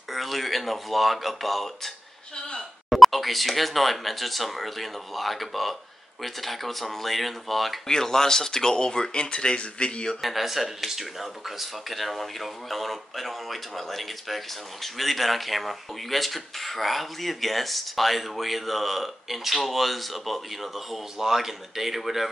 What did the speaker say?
Earlier in the vlog about... Shut up. Okay, so you guys know I mentioned something earlier in the vlog about we have to talk about something later in the vlog. We got a lot of stuff to go over in today's video, and I decided to just do it now because fuck it, I don't want to get over with. I don't want to wait till my lighting gets back because it looks really bad on camera. You guys could probably have guessed by the way the intro was about, you know, the whole vlog and the date.